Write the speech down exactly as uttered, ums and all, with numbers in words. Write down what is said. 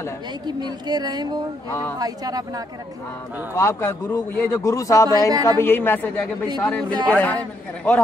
यही कि मिल के रहे वो, ये जो भाईचारा बना के रखे। हाँ बिल्कुल, आपका गुरु, ये जो गुरु साहब है, इनका भी यही मैसेज है कि भाई सारे मिलके रहें और।